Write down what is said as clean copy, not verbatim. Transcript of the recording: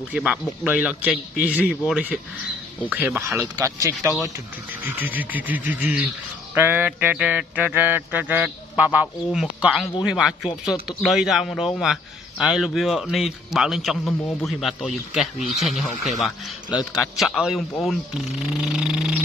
គេបាទបុកដីឡើងចេញពីនេះបងនេះ។ OK បាទឥឡូវកាចេញទៅតែតែតែតែតែតែបាទបាទអូមកកង់បងនេះបាទជាប់សើទឹកដីតែម្ដងបាទហើយរបៀបនេះបើកលេងចង់ទៅមកបងនេះបាទតយើងកេះវាចេញ។ OK បាទឥឡូវកាចាក់អើយបងប្អូន។